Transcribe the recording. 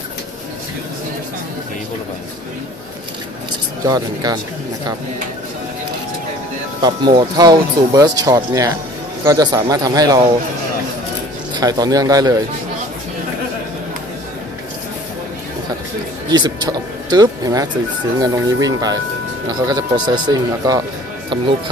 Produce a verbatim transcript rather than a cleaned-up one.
ยอดเหมือนกันนะครับ ปรับโหมดเข้าสู่ burst shot เนี่ย ก็จะสามารถทำให้เราถ่ายต่อเนื่องได้เลยนะครับยี่สิบช็อตจึ๊บเห็นไหมสีสีเงินตรงนี้วิ่งไป แล้วเขาก็จะ processing แล้วก็ทำรูป